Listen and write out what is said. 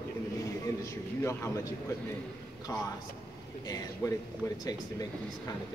In the media industry, you know how much equipment costs and what it takes to make these kind of things.